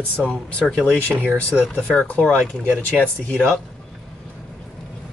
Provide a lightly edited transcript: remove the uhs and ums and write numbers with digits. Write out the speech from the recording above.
Some circulation here so that the ferric chloride can get a chance to heat up.